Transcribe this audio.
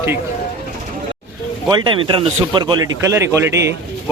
ठीक. क्वालिटी आहे मित्रांनो, super quality, colour आहे, क्वालिटी.